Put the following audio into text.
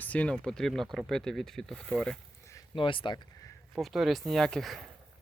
Постійно потрібно кропити від фітофтори. Ну ось так. Повторюсь, ніяких.